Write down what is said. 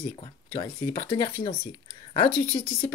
quoi. Tu vois, c'est des partenaires financiers. Ah, tu sais.